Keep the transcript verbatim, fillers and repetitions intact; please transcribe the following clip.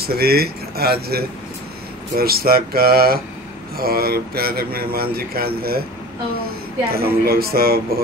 श्री आज वर्षा का और प्यारे मेहमान जी का आज है, तो हम लोग सब बहुत।